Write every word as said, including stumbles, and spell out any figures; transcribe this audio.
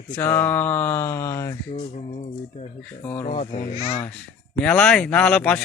চার সর্বনাশ, মেলায় না হলে পাঁচশো।